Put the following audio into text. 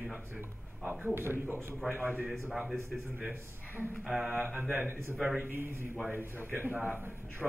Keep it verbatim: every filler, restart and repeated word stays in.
Up to? Oh, cool. So you've got some great ideas about this, this, and this. Uh, and then it's a very easy way to get that trust.